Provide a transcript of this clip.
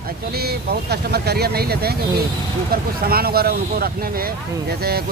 Actually बहुत customer career नहीं लेते हैं क्योंकि ऊपर कुछ सामान वगैरह उनको रखने में, जैसे।